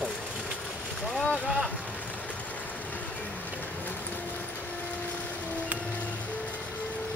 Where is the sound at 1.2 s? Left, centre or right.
Left.